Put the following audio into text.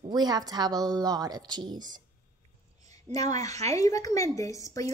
We have to have a lot of cheese. Now I highly recommend this, but you